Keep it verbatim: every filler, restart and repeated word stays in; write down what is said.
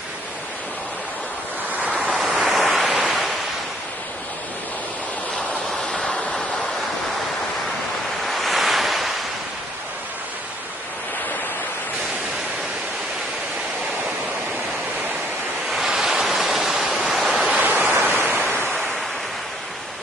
(no speech)